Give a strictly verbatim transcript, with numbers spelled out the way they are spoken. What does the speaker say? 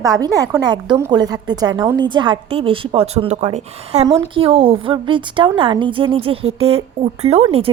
বাবি না এখন একদম কোলে থাকতে চায় না, ও নিজে হাঁটতেই বেশি পছন্দ করে। এমনকি ও ওভারব্রিজটাও না নিজে নিজে হেঁটে উঠলো, নিজে।